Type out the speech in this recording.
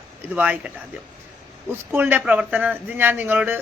ഇത് വായിക്കട്ടെ ആദ്യം. സ്കൂളിന്റെ പ്രവർത്തനം, ഇത് ഞാൻ നിങ്ങളോട്